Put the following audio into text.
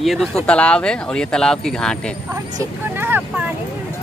ये दोस्तों तालाब है और ये तालाब की घाट है। और चिकना पानी।